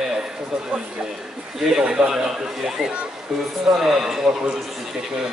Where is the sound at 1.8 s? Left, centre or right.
Right.